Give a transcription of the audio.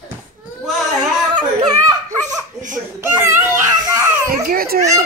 What happened? Hey, give it to her.